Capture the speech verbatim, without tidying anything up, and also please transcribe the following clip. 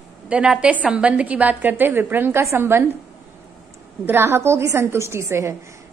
Then आते संबंध की बात करते हैं। विपणन का संबंध ग्राहकों की संतुष्टि से है।